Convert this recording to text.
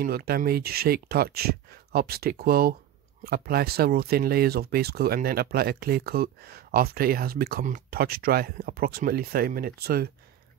Paintwork damage, shake, touch up, stick well. Apply several thin layers of base coat and then apply a clear coat after it has become touch dry, approximately 30 minutes. So.